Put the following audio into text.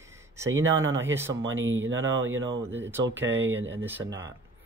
Say, you know, no, here's some money, you know, no, you know, it's okay, and this and that.